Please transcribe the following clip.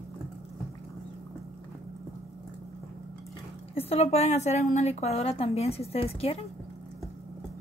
Esto lo pueden hacer en una licuadora también si ustedes quieren.